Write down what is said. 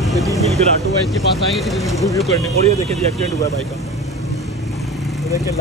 ये 3 व्हील गराटो है, इसके पास आएंगे किसी दिन रिव्यू करने। और ये देखें जी एक्सीडेंट हुआ है बाइक का, ये देखें।